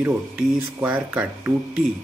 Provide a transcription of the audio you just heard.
T square का 2t।